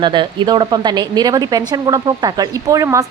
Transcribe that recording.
ഇതോടൊപ്പം തന്നെ നിരവധി പെൻഷൻ ഗുണഭോക്താക്കൾ ഇപ്പോഴും.